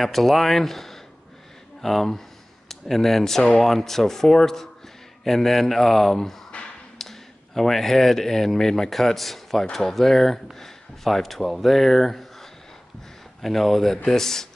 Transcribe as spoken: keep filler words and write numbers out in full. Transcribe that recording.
Snapped a line, um, and then so on and so forth. And then um, I went ahead and made my cuts five twelve there, five twelve there. I know that this